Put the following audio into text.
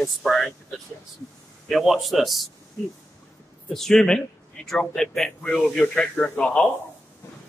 Spraying conditions. Now watch this. Assuming you drop that back wheel of your tractor into a hole,